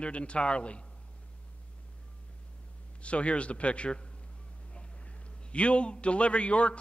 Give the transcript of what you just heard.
Entirely. So here's the picture. You deliver your